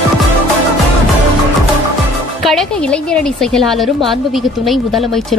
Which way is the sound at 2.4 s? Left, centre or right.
Centre.